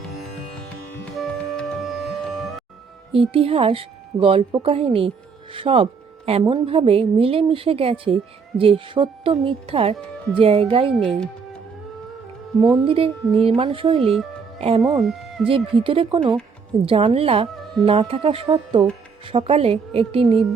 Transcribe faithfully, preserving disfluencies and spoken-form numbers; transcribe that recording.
ইতিহাস, গল্পকাহিনী সব এমনভাবে মিলেমিশে গেছে যে সত্য মিথ্যার জায়গাই নেই। মন্দিরের নির্মাণশৈলী এমন যে ভিতরে কোনো জানলা না থাকা সত্ত্বেও সকালে একটি নির্দিষ্ট।